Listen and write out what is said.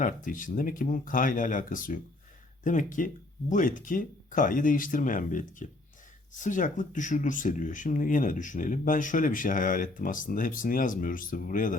Arttığı için. Demek ki bunun K ile alakası yok. Demek ki bu etki K'yı değiştirmeyen bir etki. Sıcaklık düşürülürse diyor. Şimdi yine düşünelim. Ben şöyle bir şey hayal ettim aslında. Hepsini yazmıyoruz tabii buraya da.